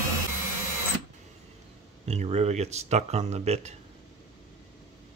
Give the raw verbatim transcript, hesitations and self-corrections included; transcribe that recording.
Then your rivet gets stuck on the bit.